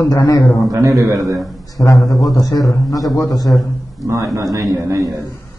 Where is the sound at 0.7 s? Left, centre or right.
Right.